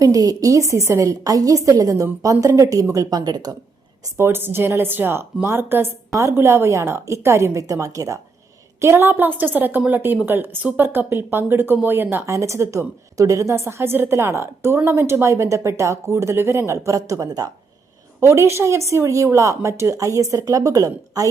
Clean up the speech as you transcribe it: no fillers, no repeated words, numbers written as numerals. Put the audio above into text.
ഈ സീസണിൽ ISLൽ നിന്നും 12 ടീമുകൾ പങ്കെടുക്കും. സ്പോർട്സ് ജേർണലിസ്റ്റ് മാർക്കസ് മാർഗുലാവോയാണ് ഇക്കാര്യം വ്യക്തമാക്കിയത്. കേരള ബ്ലാസ്റ്റേഴ്സ് അടക്കമുള്ള ടീമുകൾ സൂപ്പർ കപ്പിൽ പങ്കെടുക്കുമോ എന്ന അനിശ്ചിതത്വം തുടരുന്ന സാഹചര്യത്തിലാണ് ടൂർണമെന്റുമായി ബന്ധപ്പെട്ട കൂടുതൽ വിവരങ്ങൾ പുറത്തുവന്നത്. ഒഡീഷ FC ഒഴികെയുള്ള മറ്റ് ISL ക്ലബ്ബുകളും.